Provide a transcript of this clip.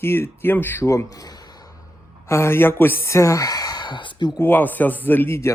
тим, що якось спілкувався з лідером.